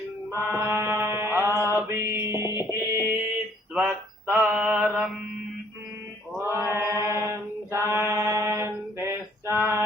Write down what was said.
आवीद्वक्तारम्। ॐ शान्ति।